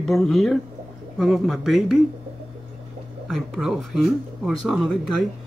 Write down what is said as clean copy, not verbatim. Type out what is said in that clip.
Born here, one of my baby. I'm proud of him. Also another guy.